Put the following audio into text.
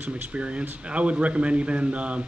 Some experience. I would recommend even